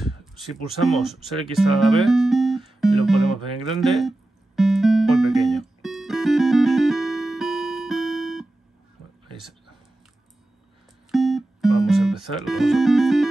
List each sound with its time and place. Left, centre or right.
0.7 s speech: centre
1.7 s music: centre
3.8 s speech: centre
4.6 s music: centre
11.1 s music: centre